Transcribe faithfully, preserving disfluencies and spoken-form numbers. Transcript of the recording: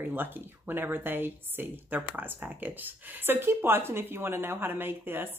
Lucky whenever they see their prize package. So keep watching if you want to know how to make this.